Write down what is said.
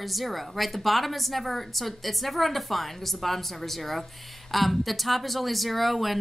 0, right? The bottom is never, so it's never undefined because the bottom's never 0. The top is only 0 when